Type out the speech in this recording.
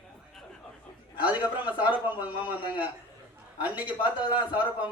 அதுக்கப்புறம் நம்ம சாரப்பாம்பு மாமா வந்தாங்க. அன்னைக்கு பார்த்ததான் சாரப்பாம்பு.